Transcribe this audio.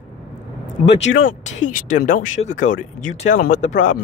But you don't teach them, don't sugarcoat it. You tell them what the problem